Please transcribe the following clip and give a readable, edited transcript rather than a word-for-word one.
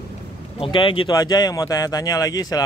Oke, gitu aja. Yang mau tanya-tanya lagi silakan.